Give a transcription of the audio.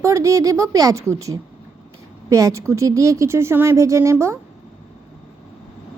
এরপর দিয়ে দেব পেঁয়াজ কুচি। পেঁয়াজ কুচি দিয়ে কিছু সময় ভেজে নেব।